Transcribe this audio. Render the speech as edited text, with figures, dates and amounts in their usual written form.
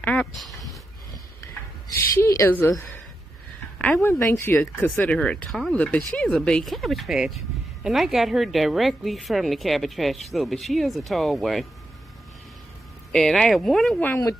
I wouldn't think she'd consider her a toddler, but she is a big Cabbage Patch. And I got her directly from the Cabbage Patch store, but she is a tall one. And I had wanted one with